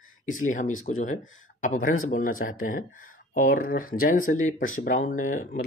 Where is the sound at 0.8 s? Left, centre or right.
Left.